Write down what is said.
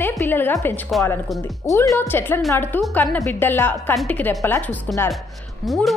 పిల్లలుగా పెంచుకోవాలనుకుంది. ఊళ్ళో చెట్లను నాటుతూ కన్న బిడ్డల్లా కంటికి రెప్పలా చూసుకున్నారు. 3